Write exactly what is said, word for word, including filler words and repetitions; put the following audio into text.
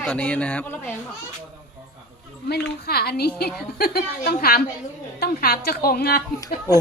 ตอนนี้นะครับ ไม่รู้ค่ะ อันนี้ ต้องถามต้องถามเจ้าของงาน โอ้